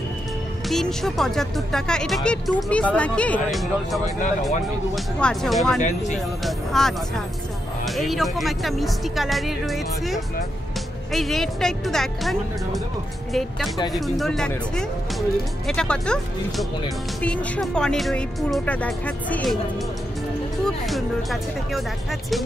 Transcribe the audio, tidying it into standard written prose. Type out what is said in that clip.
375 টাকা। এটা কি টু পিস নাকি? ও আচ্ছা, ওয়ান পিস। আচ্ছা আচ্ছা, এইরকম একটা মিষ্টি কালারের রয়েছে। এই রেডটা একটু দেখান, রেডটা খুব সুন্দর লাগছে। এটা কত? 315। 315। এই পুরোটা দেখাচ্ছি, এই খুব সুন্দর, কাছে থেকেও দেখাচ্ছি।